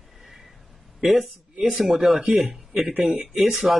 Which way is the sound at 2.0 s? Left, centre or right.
Centre.